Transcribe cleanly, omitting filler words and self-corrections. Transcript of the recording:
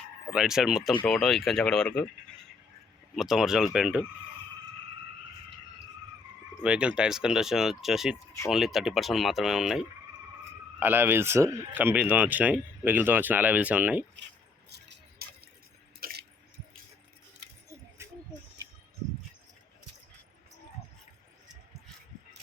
Right side మొత్తం total ఇక్కడి నుంచి అక్కడ వరకు మొత్తం original paint. Vehicle tyres condition వచ్చేసి ఓన్లీ 30% మాత్రమే ఉన్నాయి. అలాయ్ వీల్స్ కంపెనీతో వచ్చినాయి, వెహికల్తో వచ్చిన అలాయ్ వీల్స్ ఉన్నాయి.